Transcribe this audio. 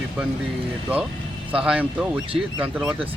సిబ్బందితో సహాయంతో వచ్చి దాని తర్వాత.